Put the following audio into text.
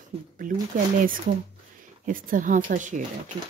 Blue कह लें इसको, इस तरह सा शेड है, ठीक।